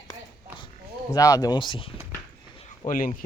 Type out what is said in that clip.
જવા દે ઊંસી ઓલીને.